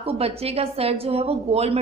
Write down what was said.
आपको बच्चे का सर जो है वो गोल।